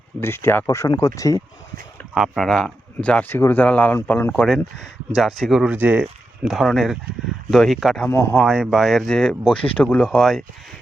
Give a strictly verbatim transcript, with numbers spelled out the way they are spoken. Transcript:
দৃষ্টি আকর্ষণ করছি, আপনারা জার্সি গরু যারা লালন পালন করেন, জার্সি গরুর যে ধরনের দৈহিক কাঠামো হয় বা এর যে বৈশিষ্ট্যগুলো হয়।